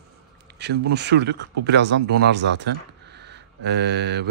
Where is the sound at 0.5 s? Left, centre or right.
Right.